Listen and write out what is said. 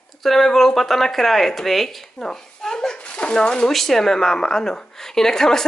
Tak to jdeme voloupat a nakrájet, viď? No. No, nůž si veme máma, ano. Jinak tamhle se